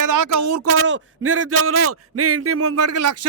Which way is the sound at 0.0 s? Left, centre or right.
Right.